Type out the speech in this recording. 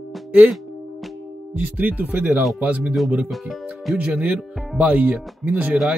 e Distrito Federal, quase me deu branco aqui. Rio de Janeiro, Bahia, Minas Gerais.